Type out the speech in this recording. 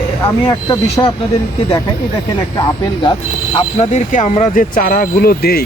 আমি একটা বিষয় আপনাদেরকে দেখাই, এই দেখেন একটা আপেল গাছ। আপনাদেরকে আমরা যে চারাগুলো দেই,